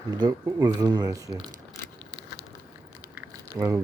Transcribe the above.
Bu da uzun versiyon. Yani.